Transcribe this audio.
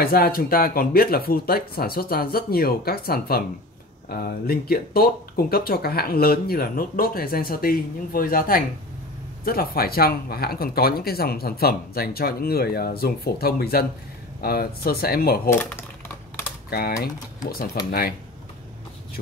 Ngoài ra chúng ta còn biết là Futek sản xuất ra rất nhiều các sản phẩm linh kiện tốt cung cấp cho các hãng lớn như là Nodot hay Zensati, nhưng với giá thành rất là phải chăng, và hãng còn có những cái dòng sản phẩm dành cho những người dùng phổ thông bình dân. Sơ sẽ mở hộp cái bộ sản phẩm này.